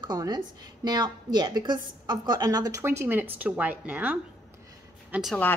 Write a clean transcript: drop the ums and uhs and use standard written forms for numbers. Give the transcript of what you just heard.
Corners. Now, yeah, because I've got another 20 minutes to wait now until I